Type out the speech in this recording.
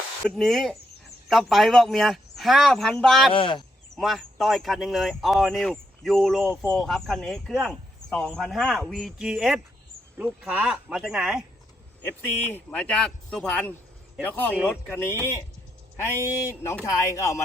ชุดนี้ กลับไปบอกเมีย 5,000 บาท เออ มาต่ออีกคันหนึ่งเลย All New Euro 4 ครับ คันนี้เครื่อง 2005 VGS ลูกค้ามาจากไหน FC มาจากสุพรรณเจ้าของรถคันนี้ ให้น้องชายเขาเอามา